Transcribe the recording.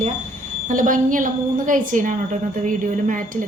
നല്ല ഭംഗിയുള്ള 3 കൈ ചെയിനാണ് കേട്ടോ ഇന്നത്തെ വീഡിയോയിൽ മാറ്റിൽ.